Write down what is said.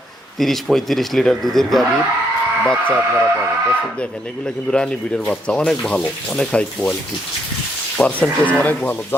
30-35 litre দুধের গাভীর বাচ্চা আপনারা পাবেন। দর্শক দেখেন, এগুলো কিন্তু রানী ব্রিডের বাচ্চা, অনেক ভালো, অনেক high quality, percentage অনেক ভালো।